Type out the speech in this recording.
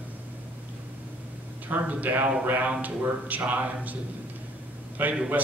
Turned the dial around to where it chimes and played the West.